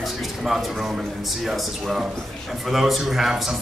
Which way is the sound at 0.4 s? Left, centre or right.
Centre.